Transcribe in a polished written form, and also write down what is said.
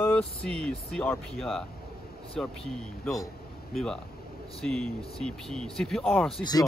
CRP ဧါ, CRP, no, မ့ၢ်ဘၣ်, CCP, CPR, CPR.